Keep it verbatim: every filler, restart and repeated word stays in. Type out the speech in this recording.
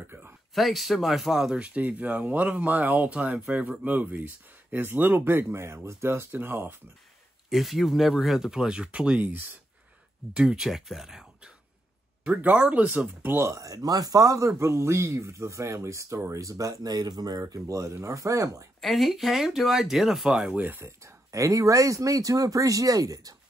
Thanks to my father, Steve Young, one of my all-time favorite movies is Little Big Man with Dustin Hoffman. If you've never had the pleasure, please do check that out. Regardless of blood, my father believed the family stories about Native American blood in our family, and he came to identify with it, and he raised me to appreciate it.